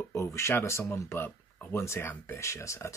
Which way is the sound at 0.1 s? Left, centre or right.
Left.